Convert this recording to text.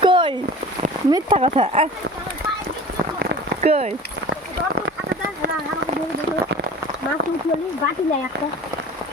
কই মিথ্যা কথা। কই? মাছ উঠলি বাটি নাই একটা।